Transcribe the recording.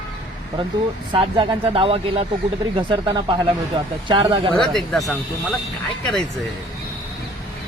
परंतु 7 जागांचा दावा केला, तो कुठेतरी घसरताना पाहायला मिळतो आता 4 जागा. परत एकदा सांगतो, मला काय करायचंय?